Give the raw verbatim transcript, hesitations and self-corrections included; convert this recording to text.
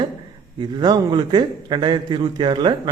இதுதான் உங்களுக்கு ரெண்டாயிரத்தி இருபத்தி ஆறில்.